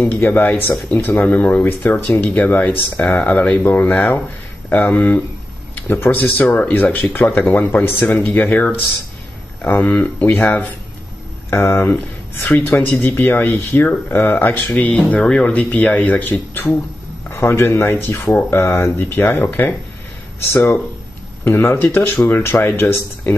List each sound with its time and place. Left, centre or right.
0.2 s speech: left
3.6 s speech: left
11.5 s speech: left
11.9 s speech: left
17.3 s speech: left
20.5 s speech: centre
21.5 s speech: left